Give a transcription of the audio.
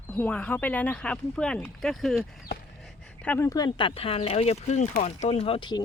หัวเขาไปแล้วนะคะเพื่อนๆก็คือ ถ้าเพื่อนๆตัดทานแล้วอย่าเพิ่งถอนต้นเขาทิ้ง